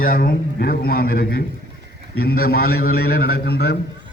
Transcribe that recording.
விருப்பமாகவும் இருக்கு. இந்த மாலை வேளையில நடக்கின்ற